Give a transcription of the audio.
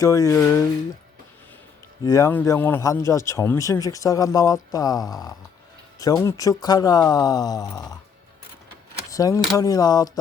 목요일 요양병원 환자 점심 식사가 나왔다. 경축하라. 생선이 나왔다.